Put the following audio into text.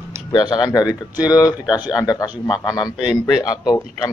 Biasakan dari kecil Anda kasih makanan tempe atau ikan.